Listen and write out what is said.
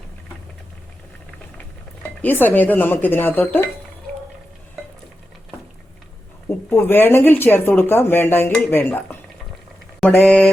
ഈ സമയത്ത് നമുക്കിതിനകത്തോട്ട് ഉപ്പ് വേണമെങ്കിൽ ചേർത്ത് കൊടുക്കാം, വേണ്ടെങ്കിൽ വേണ്ട. നമ്മുടെ